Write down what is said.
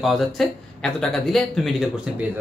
পাওয়া যাচ্ছে, এত টাকা দিলে তুমি মেডিকেল কোশ্চেন পেয়ে যাবে।